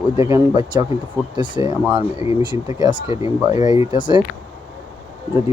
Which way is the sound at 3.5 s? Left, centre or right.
Centre.